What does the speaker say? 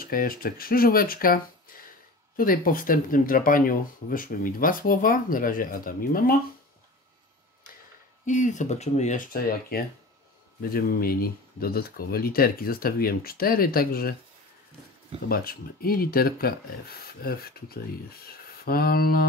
Jeszcze krzyżóweczka. Tutaj po wstępnym drapaniu wyszły mi dwa słowa. Na razie Adam i mama. I zobaczymy jeszcze, jakie będziemy mieli dodatkowe literki. Zostawiłem 4, także zobaczmy. I literka F. F tutaj jest fala.